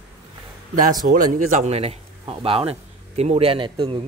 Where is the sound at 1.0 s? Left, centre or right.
Right.